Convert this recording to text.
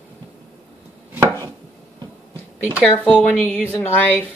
Be careful when you use a knife.